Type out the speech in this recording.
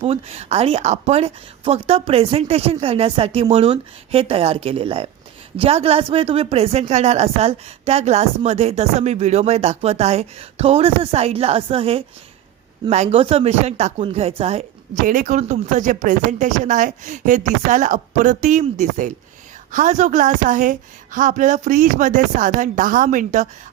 आणि आपण फक्त प्रेझेंटेशन करण्यासाठी म्हणून हे तयार केलेलं आहे. ज्या ग्लासमध्ये तुम्ही प्रेझेंट करणार असाल त्या ग्लासमध्ये, जसं मी व्हिडिओमध्ये दाखवत आहे, थोडंसं साईडला असं हे मँगोचं मिश्रण टाकून घ्यायचं आहे, जेणेकरून तुमचं जे प्रेझेंटेशन आहे हे दिसायला अप्रतिम दिसेल. हा जो ग्लास आहे हा आपल्याला फ्रीजमध्ये साधारण 10 मिनटं.